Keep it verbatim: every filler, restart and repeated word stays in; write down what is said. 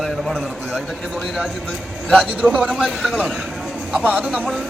ഇടപാട് നടത്തുക, ഇതൊക്കെ എന്ന് പറഞ്ഞാൽ രാജ്യത്ത് രാജ്യദ്രോഹപരമായ കുറ്റങ്ങളാണ്. അപ്പോൾ അത് നമ്മൾ.